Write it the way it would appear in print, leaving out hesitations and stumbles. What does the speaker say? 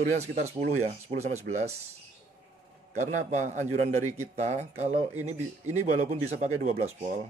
Sekitar 10 ya, 10 sampai 11. Karena apa? Anjuran dari kita, kalau ini walaupun bisa pakai 12 volt,